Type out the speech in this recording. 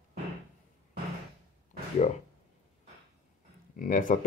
Aqui, ó. Nessa